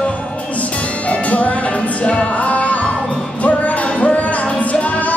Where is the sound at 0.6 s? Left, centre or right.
Left.